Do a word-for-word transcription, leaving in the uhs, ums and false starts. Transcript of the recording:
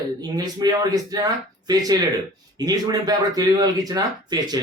English medium వాడికి ఇచ్చినా face చేయలేడు. English medium paper Telugu వాళ్ళకి ఇచ్చినా ఫేస్ చేయలేడు.